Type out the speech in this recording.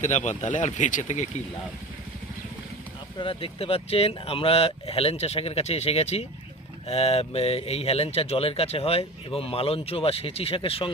না পান তাহলে আর বেঁচে থেকে কী লাভ। আপনারা দেখতে পাচ্ছেন আমরা হেলেঞ্চা শাকের কাছে এসে গেছি। এই হেলেঞ্চা জলের কাছে হয় এবং মালঞ্চ বা সেচি শাকের সঙ্গে।